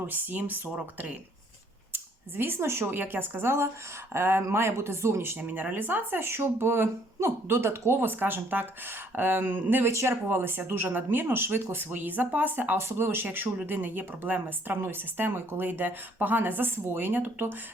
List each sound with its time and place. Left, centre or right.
0.0 s speech: right
5.4 s speech: right
9.9 s speech: right